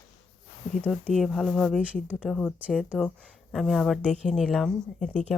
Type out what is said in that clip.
ভিতর দিয়ে ভালোভাবেই সিদ্ধটা হচ্ছে, তো আমি আবার দেখে নিলাম। এদিকে।